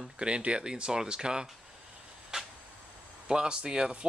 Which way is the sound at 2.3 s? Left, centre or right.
Centre.